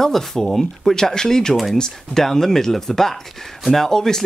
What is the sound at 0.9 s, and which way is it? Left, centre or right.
Speech, left.